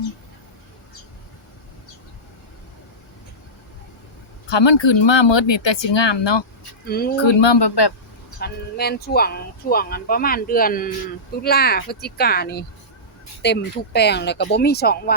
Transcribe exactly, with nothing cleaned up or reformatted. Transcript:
คันมันขึ้นมาหมดนี่แต่สิงามเนาะ อืม ขึ้นมาแบบแบบ คันแม่นช่วงช่วงอันประมาณเดือนตุลาพฤศจิกานี่ เต็มทุกแปลงแล้วก็บ่มีช่องว่าง